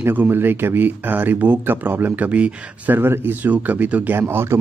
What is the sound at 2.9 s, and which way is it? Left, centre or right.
Speech, right.